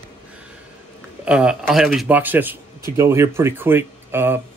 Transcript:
I'll have these box sets to go here pretty quick.